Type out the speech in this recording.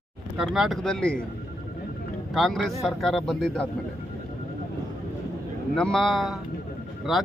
ಕರ್ನಾಟಕದಲ್ಲಿ ಕಾಂಗ್ರೆಸ್ ಸರ್ಕಾರ ಬಂದಿದ್ದಾದ್ಮೇಲೆ ನಮ್ಮ ರಾಜ್ಯ.